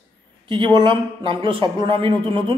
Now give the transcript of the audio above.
কী কী বললাম নামগুলো, সবগুলো নামই নতুন নতুন।